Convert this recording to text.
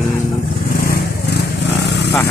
ท